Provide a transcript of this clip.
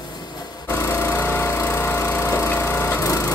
(no speech)